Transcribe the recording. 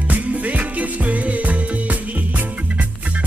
You think it's great.